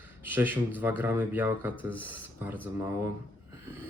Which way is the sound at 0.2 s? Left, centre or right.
Centre.